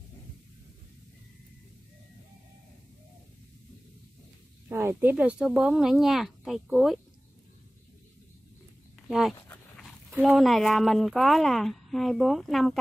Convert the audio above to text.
Rồi tiếp lô số 4 nữa nha, cây cuối. Rồi lô này là mình có là 2, 4, 5 cây.